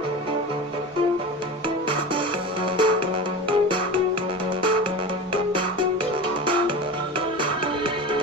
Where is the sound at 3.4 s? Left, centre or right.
Centre.